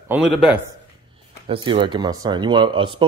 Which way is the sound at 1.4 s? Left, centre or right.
Right.